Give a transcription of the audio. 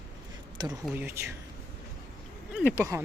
Торгують. Непогано.